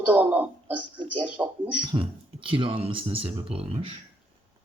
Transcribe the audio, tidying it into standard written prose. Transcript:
Bu da onu sıkıntıya sokmuş. Hı. Kilo almasına sebep olmuş.